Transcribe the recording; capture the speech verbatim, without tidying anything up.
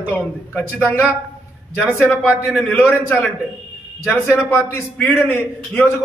ఉంది. ఖచ్చితంగా జనసేన పార్టీని నిలువరించాలంటే జనసేన పార్టీ స్పీడ్ని నియోజక